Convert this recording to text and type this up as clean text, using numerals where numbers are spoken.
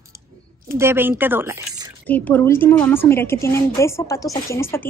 De $20. Y por último vamos a mirar qué tienen de zapatos aquí en esta tienda.